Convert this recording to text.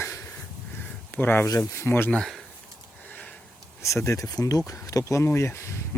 Пора вже можна садити фундук, хто планує.